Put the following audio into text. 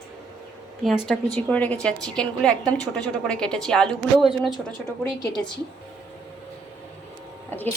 পেঁয়াজটা কুচি করে রেখেছি, আর চিকেনগুলো একদম ছোট ছোট করে কেটেছি, আলুগুলোও ওই জন্য ছোটো ছোটো করেই কেটেছি আজকে।